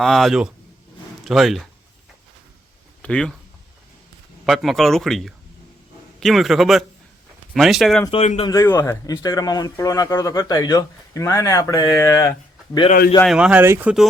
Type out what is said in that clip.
આ જો, જોઈ લે, જોયું? પાઇપમાં કલર ઉખડી ગયો. કેમ ઉખડ્યો ખબર? મને ઇન્સ્ટાગ્રામ સ્ટોરીમાં તમે જોયું હશે. ઇન્સ્ટાગ્રામમાં મને ફોલો ના કરો તો કરતા આવજો. એમાં ને આપણે બેરલ જો અહીં વાહે રાખ્યું હતું.